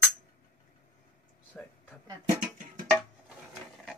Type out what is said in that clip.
Sai, thap.